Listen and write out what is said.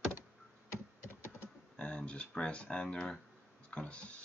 And just press enter. It's gonna